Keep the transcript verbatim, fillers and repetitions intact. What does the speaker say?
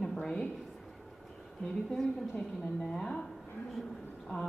A break. Maybe they're even taking a nap.